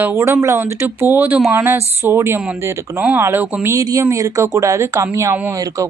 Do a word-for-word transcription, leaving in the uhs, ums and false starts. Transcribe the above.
உடம்புல வந்துட்டு போதுமான சோடியம் வந்து இருக்கணும். அளவுக்கு மீறியும் இருக்கக்கூடாது, கம்மியாகவும் இருக்க.